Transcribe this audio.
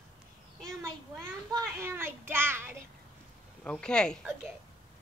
And my grandpa and my dad. Okay. Okay.